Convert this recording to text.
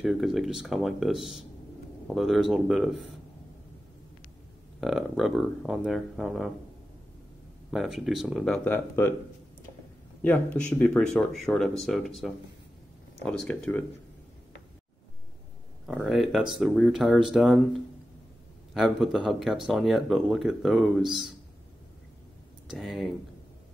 Too, because they can just come like this. Although there's a little bit of rubber on there. I don't know. Might have to do something about that. But yeah, this should be a pretty short episode, so I'll just get to it. All right, that's the rear tires done. I haven't put the hubcaps on yet, but look at those. Dang.